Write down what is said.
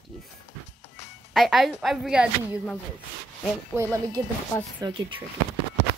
Jeez. I forgot to use my voice. Wait, wait, let me get the plus so I can trick you.